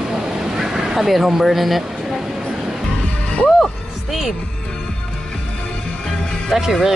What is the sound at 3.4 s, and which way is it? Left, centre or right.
Music, centre.